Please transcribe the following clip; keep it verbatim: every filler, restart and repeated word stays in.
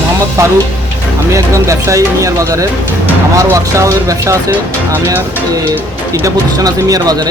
মোহাম্মদ ফারুক, আমি একজন ব্যবসায়ী মিয়ার বাজারের। আমার ওয়ার্কশপের ব্যবসা আছে। আমি আর এ, তিনটা প্রতিষ্ঠান আছে মিয়ার বাজারে।